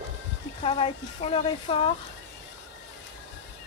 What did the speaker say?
Qui travaillent, qui font leur effort.